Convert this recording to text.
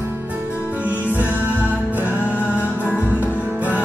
И за тобой.